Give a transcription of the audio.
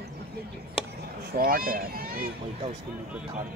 Shot है यार, वो पलटा उसके मुंह पे ठाड़।